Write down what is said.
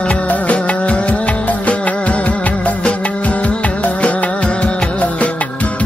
(no speech)